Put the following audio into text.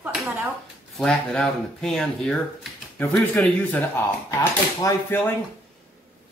Flatten that out. Flatten it out in the pan here. Now, if we was going to use an apple pie filling,